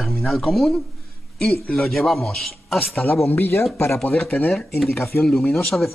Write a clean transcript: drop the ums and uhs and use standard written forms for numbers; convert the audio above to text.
Terminal común y lo llevamos hasta la bombilla para poder tener indicación luminosa de